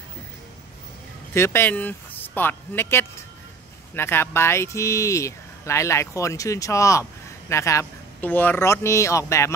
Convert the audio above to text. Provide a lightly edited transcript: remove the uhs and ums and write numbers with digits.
ถือเป็น Sport Naked นะครับ bike ที่หลายๆ คนชื่นชอบนะครับ ตัวรถนี่ออกแบบมา